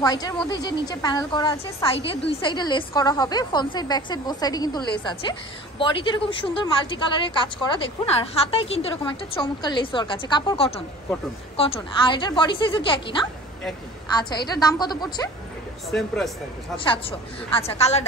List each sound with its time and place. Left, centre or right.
0.0 s a woman's voice: centre
16.7 s a woman's voice: centre